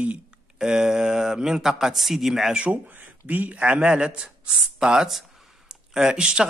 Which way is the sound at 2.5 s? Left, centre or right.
Right.